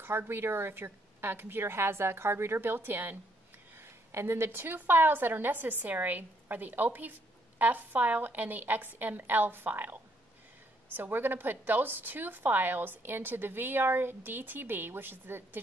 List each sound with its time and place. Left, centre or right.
0.0 s a woman's voice: right
11.0 s a woman's voice: right